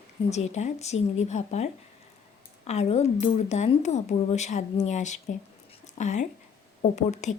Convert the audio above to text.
যেটা চিংড়ি ভাপার আরও দুর্দান্ত অপূর্ব স্বাদ নিয়ে আসবে। আর ওপর থেকে।